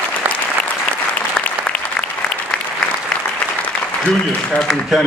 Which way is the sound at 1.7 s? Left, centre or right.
Left.